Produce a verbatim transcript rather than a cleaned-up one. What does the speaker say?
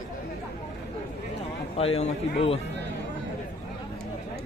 Uma paiana aqui boa.